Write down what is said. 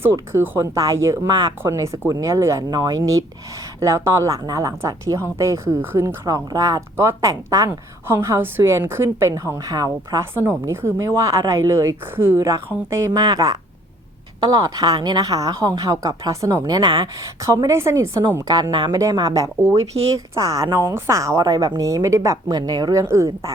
สุดคือคนตายเยอะมากคนในสกุลเนี่ยเหลือน้อยนิด แล้วตอนหลังนะหลังจากที่ฮ่องเต้คือขึ้นครองราชย์ก็แต่งตั้งฮองเฮาเซวียนขึ้นเป็นฮองเฮาพระสนมนี่คือไม่ว่าอะไรเลย คือรักฮ่องเต้มากอะ ตลอดทางเนี่ยนะคะฮองเฮากับพระสนมเนี่ยนะเขาไม่ได้สนิทสนมกันนะ ไม่ได้มาแบบอุ้ยพี่จ๋าน้องสาวอะไรแบบนี้ไม่ได้แบบเหมือนในเรื่องอื่นแต่